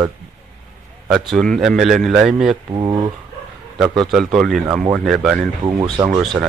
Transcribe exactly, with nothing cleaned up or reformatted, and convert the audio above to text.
Achun M L A nilai mek Pu Doctor Chaltonlien Amo hne banin Pu Ngursanglur Sana.